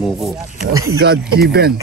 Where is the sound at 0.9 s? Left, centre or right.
Right.